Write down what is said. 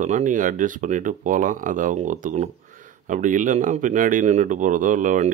சொன்னால் நீங்கள் அட்ஜஸ்ட் பண்ணிவிட்டு போகலாம், அதை அவங்க ஒத்துக்கணும். அப்படி இல்லைன்னா பின்னாடி நின்றுட்டு போகிறதோ இல்லை வண்டி.